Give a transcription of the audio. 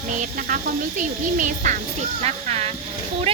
เมตรนะคะ ความลึกจะอยู่ที่เมตร30นะคะปูด้วย